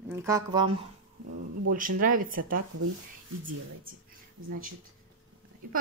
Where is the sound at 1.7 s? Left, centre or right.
Right.